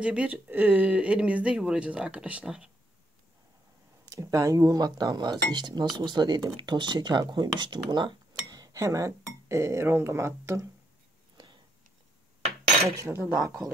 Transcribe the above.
Bir elimizde yoğuracağız arkadaşlar. Ben yoğurmaktan vazgeçtim. Nasıl olsa dedim toz şeker koymuştum buna. Hemen rondoma attım. Makinede daha kolay.